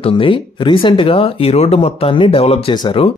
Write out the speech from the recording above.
Recent గా ఈ road మొత్తాన్ని డెవలప్ చేశారు.